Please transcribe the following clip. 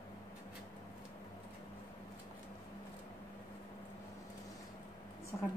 Sa